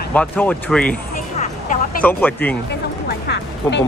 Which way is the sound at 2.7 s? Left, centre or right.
Left.